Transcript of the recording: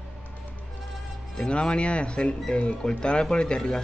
Tengo la manía de cortar árboles de arriba.